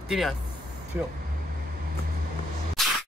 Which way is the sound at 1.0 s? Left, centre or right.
Centre.